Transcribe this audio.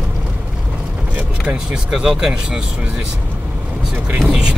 Я бы уж, конечно, не сказал, конечно, что здесь все критично.